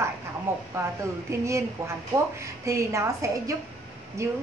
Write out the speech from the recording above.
Thảo mộc từ thiên nhiên của Hàn Quốc thì nó sẽ giúp dưỡng.